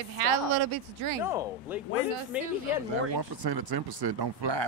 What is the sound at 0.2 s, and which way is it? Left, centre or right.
Speech, right.